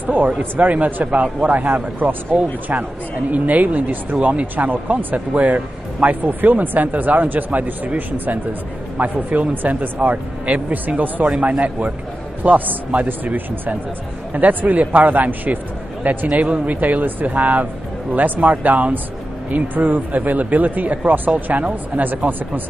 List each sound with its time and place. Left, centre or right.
0.0 s a sound: right
0.4 s speech: right
11.2 s a man's voice: right